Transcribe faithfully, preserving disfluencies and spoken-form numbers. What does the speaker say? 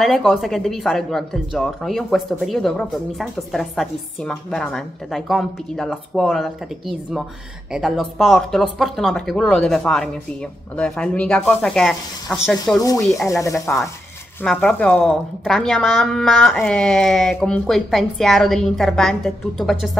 Le cose che devi fare durante il giorno. Io in questo periodo proprio mi sento stressatissima, veramente, dai compiti, dalla scuola, dal catechismo, eh, dallo sport. Lo sport no, perché quello lo deve fare mio figlio, lo deve fare, è l'unica cosa che ha scelto lui e la deve fare. Ma proprio tra mia mamma e comunque il pensiero dell'intervento e tutto, poi c'è stato